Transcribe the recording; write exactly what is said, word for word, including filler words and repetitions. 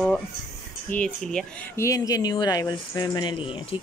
ये इसके लिए, ये इनके न्यू अराइवल्स में मैंने लिए हैं, ठीक।